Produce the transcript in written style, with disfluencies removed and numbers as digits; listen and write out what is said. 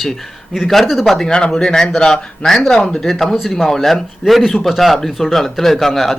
இதுக்கு அடுத்தது பார்த்தீங்கன்னா நம்மளுடைய நயன்தாரா. நயன்தாரா வந்துட்டு தமிழ் சினிமாவில் lady super star அப்படின்னு சொல்ற அளத்துல இருக்காங்க. அது.